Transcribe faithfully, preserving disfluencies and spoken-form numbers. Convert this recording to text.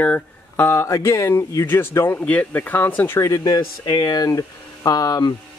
Uh, again, you just don't get the concentratedness and um,